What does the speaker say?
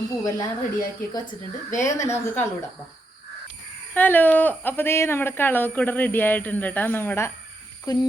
പൂവെല്ലാം റെഡിയാക്കിയൊക്കെ വെച്ചിട്ടുണ്ട്. വേഗം തന്നെ നമുക്ക് കളവിടാം. ഹലോ, അപ്പോൾ ദേ നമ്മുടെ കളവൊക്കെ ഇവിടെ റെഡി ആയിട്ടുണ്ട് കേട്ടോ. നമ്മുടെ കുഞ്ഞ്.